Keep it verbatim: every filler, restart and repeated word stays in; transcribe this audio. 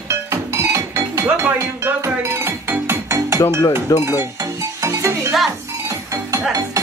Go for you, go for you. Don't blow it, don't blow it. Timmy, dance. Dance.